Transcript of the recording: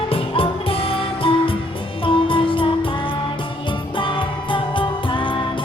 Od rana, bo nasza pani jest bardzo kochana.